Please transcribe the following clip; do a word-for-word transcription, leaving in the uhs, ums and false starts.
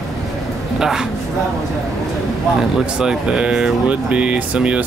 Ah. And it looks like there would be some U S.